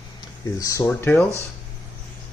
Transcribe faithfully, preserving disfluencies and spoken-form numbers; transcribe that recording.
Is swordtails.